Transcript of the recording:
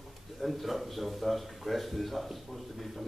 To interrupt myself to ask a question, is that supposed to be for